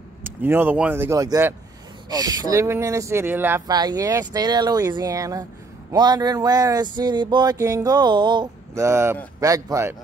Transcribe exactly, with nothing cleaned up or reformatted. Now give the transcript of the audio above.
You know the one that they go like that? Oh, the Living in the city of Lafayette, state of Louisiana, wondering where a city boy can go. The bagpipe.